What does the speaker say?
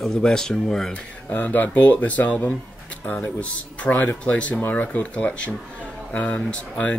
Of the Western world. And I bought this album, and it was pride of place in my record collection, and I